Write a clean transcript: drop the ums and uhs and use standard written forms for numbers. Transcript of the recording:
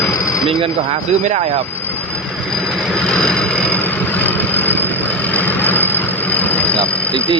มีเงินก็หาซื้อไม่ได้ครับ ครับสิ่งที่